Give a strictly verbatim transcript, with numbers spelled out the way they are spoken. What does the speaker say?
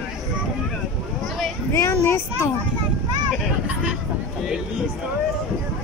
Vean esto.